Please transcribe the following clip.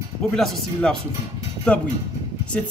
Popilasyon sivil la ap soufri. Tanpri, se.